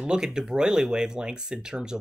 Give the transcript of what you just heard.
Look at de Broglie wavelengths in terms of